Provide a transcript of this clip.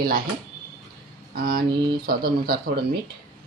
आहे आणि स्वादानुसार थोडं मीठ.